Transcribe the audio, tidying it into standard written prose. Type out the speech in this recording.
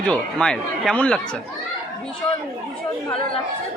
পুজো মায়ের কেমন লাগছে? ভীষণ ভীষণ ভালো লাগছে।